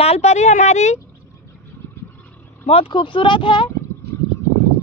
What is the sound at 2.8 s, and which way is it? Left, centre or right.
Speech, left.